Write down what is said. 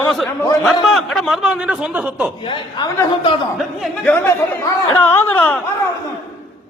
Thomas മദ്ബ, എടാ മദ്ബ നിന്റെ സ്വന്തം സ്വത്തോ? അവന്റെ സ്വത്താണോ? എടാ ആന്നടാ.